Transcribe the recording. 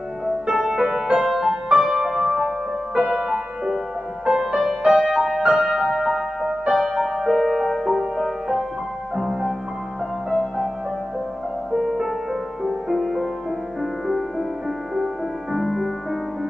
(no speech)